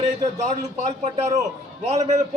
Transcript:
అయితే దాడులు పాల్పడ్డారో వాళ్ళ మీద.